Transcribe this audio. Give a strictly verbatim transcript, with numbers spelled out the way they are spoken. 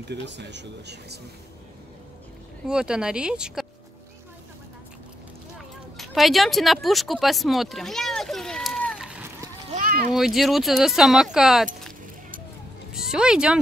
Интересно еще дальше. Вот она, речка. Пойдемте на пушку посмотрим. Ой, дерутся за самокат. Все, идем.